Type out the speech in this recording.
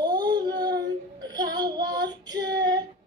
Oğlum, kahvaltı.